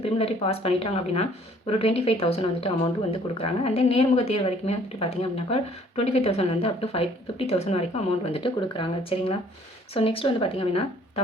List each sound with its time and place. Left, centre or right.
0.0 s speech: left